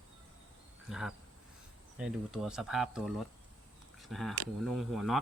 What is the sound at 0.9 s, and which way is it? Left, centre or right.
Speech, centre.